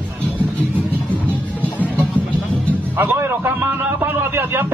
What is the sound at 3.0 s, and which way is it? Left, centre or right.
Speech, right.